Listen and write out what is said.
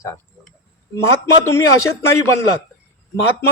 महात्मा तुम्ही असेच नाही बनलात. महात्मा.